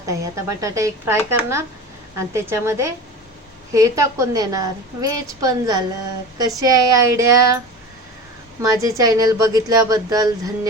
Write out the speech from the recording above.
आहे. आता बटाटा एक फ्राय करणार आणि त्याच्यामध्ये हे टाकून देणार. व्हेज पण झालं. कशी आहे आयडिया? माझे चॅनल बघितल्याबद्दल धन्यवाद.